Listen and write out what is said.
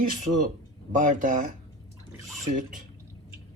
Bir su bardağı süt.